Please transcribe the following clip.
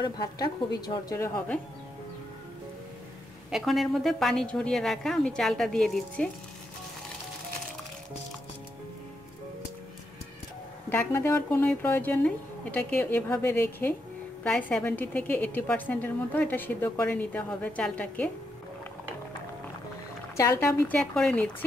ভাতটা খুবই ঝরঝরে হবে। এখন এর মধ্যে পানি ঝরিয়ে রাখা আমি চালটা দিয়ে দিচ্ছি। ঢাকনা দেওয়ার কোনোই প্রয়োজন নেই, এটাকে এভাবে রেখে প্রায় 70 থেকে 80%-এর মতো এটা সিদ্ধ করে নিতে হবে চালটাকে। চালটা আমি চেক করে নিচ্ছি।